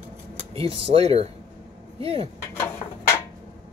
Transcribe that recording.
Heath Slater. Yeah.